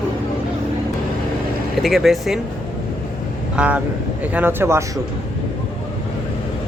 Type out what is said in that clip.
এদিকে বেসিন, আর এখানে হচ্ছে ওয়াশরুম।